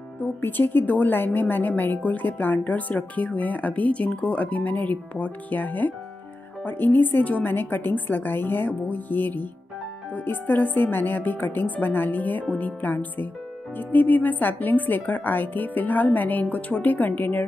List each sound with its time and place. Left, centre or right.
0.2 s speech: left